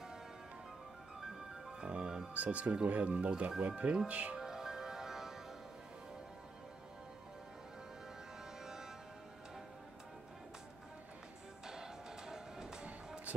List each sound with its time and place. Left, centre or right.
1.2 s music: centre
1.8 s music: centre
2.3 s speech: right
4.4 s music: centre
11.6 s music: centre
12.8 s music: right